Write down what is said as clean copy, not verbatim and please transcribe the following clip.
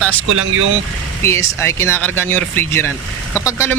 Taas ko lang yung PSI, kinakargaan yung refrigerant. Kapag ka